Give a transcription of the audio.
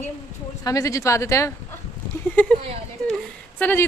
हम इसे जितवा देते हैं। सना जीत।